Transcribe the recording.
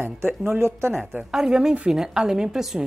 Non li ottenete. Arriviamo infine alle mie impressioni.